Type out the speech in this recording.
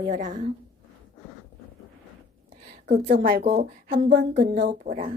모여라. 걱정 말고 한번 건너보라.